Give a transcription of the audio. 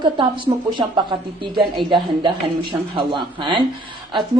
Pagkatapos mo po siyang pakatitigan ay dahan-dahan mo siyang hawakan at